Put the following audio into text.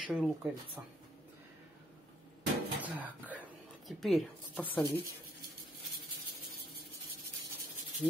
Еще и луковица. Так, теперь посолить.